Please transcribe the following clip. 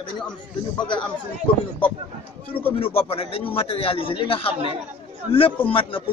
Dañu bëgg a am suñu commune bopp. Suñu commune bopp nag, dañu matérialiser li nga xam ne lépp mat na.